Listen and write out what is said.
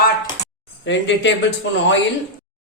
2 table spoon oil.